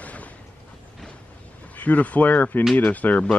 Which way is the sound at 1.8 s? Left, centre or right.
Left.